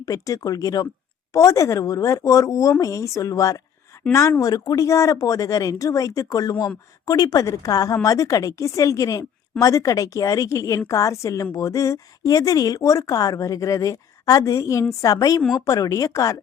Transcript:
பெற்றுக்கொள்கிறோம். போதகர் ஒருவர் ஓர் உவமையை சொல்வார். நான் ஒரு குடிகார போதகர் என்று வைத்துக் கொள்வோம். குடிப்பதற்காக மதுக்கடைக்கு செல்கிறேன். மதுக்கடைக்கு அருகில் என் கார் செல்லும் போது எதிரில் ஒரு கார் வருகிறது. அது என் சபை மூப்பருடைய கார்.